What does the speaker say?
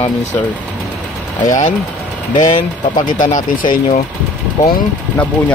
Aming sir. Ayan. Then, papakita natin sa inyo kung nabuo niya.